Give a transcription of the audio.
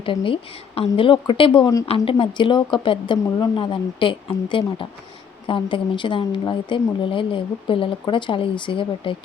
అండి. అందులో ఒక్కటే బోన్, అంటే మధ్యలో ఒక పెద్ద ముళ్ళు ఉన్నదంటే అంతే మాట. అంతకు మించి దానిలో అయితే ముళ్ళులే లేవు. పిల్లలకు కూడా చాలా ఈజీగా పెట్టచ్చు.